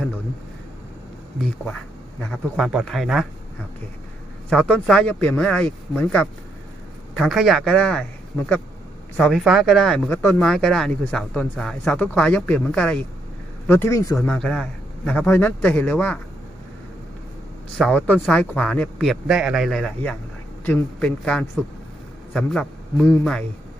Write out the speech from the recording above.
ถนน ดีกว่านะครับเพื่อความปลอดภัยนะโอเค เสาต้นซ้ายยังเปลี่ยนเหมือนอะไรอีกเหมือนกับ ถังขยะก็ได้ เหมือนกับเสาไฟฟ้าก็ได้ เหมือนกับต้นไม้ก็ได้นี่คือเสาต้นซ้ายเสาต้นขวายังเปลี่ยนเหมือนกับอะไรอีก รถที่วิ่งสวนมาก็ได้นะครับ เพราะฉะนั้นจะเห็นเลยว่า เสาต้นซ้ายขวาเนี่ยเปรียบได้อะไรหลาย ๆ อย่างเลย จึงเป็นการฝึก สำหรับมือใหม่